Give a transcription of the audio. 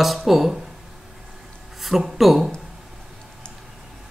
Phospho fructo.